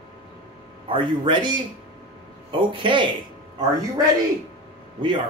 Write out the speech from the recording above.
Are you ready? Okay. Are you ready? We are.